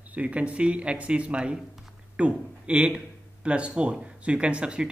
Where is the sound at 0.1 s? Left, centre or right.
Right.